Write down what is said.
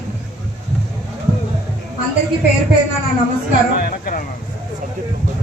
అందరికీ పేరు పేరున నా నమస్కారం.